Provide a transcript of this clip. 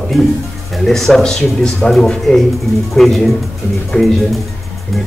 B. And let's substitute this value of A in equation.